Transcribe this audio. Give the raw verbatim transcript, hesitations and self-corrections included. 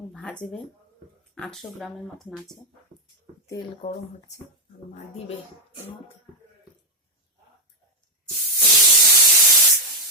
ভাজবে, আটশো গ্রামের মতন আছে। তেল গরম হচ্ছে, মা দিবে এর মধ্যে।